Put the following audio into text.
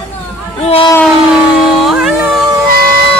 哇！Hello。